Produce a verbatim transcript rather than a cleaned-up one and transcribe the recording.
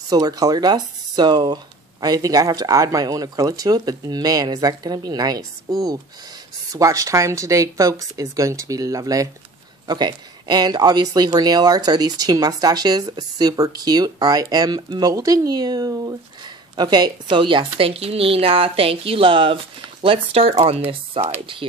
Solar Color Dust, so I think I have to add my own acrylic to it, but man, is that gonna be nice. Ooh, swatch time today, folks, is going to be lovely. Okay, and obviously her nail arts are these two mustaches. Super cute. I am molding you. Okay, so yes, thank you, Nina. Thank you, love. Let's start on this side here.